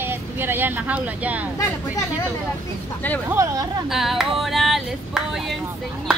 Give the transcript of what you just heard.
Estuviera ya en la jaula ya. Dale, pues dale, dale, al artista. Dale, pues. Ahora les voy a enseñar.